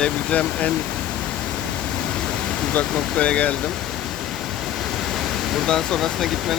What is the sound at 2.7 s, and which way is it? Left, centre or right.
Speech, left.